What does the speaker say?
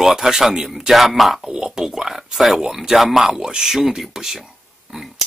说他上你们家骂我不管，在我们家骂我兄弟不行。